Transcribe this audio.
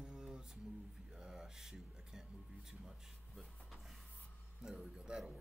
Let's move. Shoot, I can't move you too much, but there we go. That'll work.